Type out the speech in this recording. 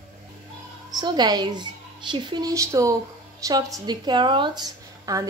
So guys, she finished to chop the carrots and.